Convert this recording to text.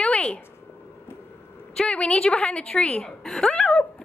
Chewy! Chewy, we need you behind the tree.